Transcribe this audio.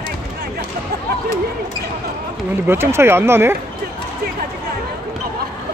근데 몇 점 차이 안 나네?